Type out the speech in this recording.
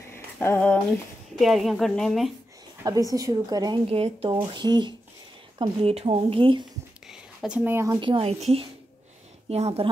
तैयारियां करने में। अभी से शुरू करेंगे तो ही कंप्लीट होंगी। अच्छा, मैं यहाँ क्यों आई थी? यहाँ पर।